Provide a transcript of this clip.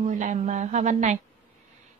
Người làm hoa văn này.